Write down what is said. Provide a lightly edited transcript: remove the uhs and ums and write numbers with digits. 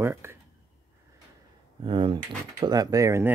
Work. Put that bearing there.